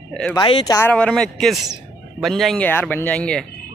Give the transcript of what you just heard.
भाई 4 ओवर में 21 बन जाएंगे यार, बन जाएंगे।